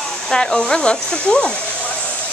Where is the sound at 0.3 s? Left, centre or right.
Centre.